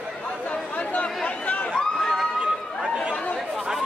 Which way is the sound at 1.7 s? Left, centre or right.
Centre.